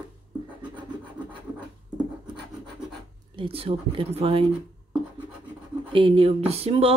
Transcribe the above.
Let's hope we can find any of the symbol.